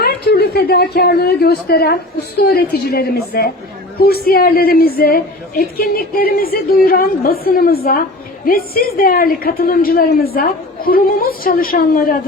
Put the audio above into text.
Her türlü fedakarlığı gösteren usta öğreticilerimize, kursiyerlerimize, etkinliklerimizi duyuran basınımıza ve siz değerli katılımcılarımıza, kurumumuz çalışanları adına.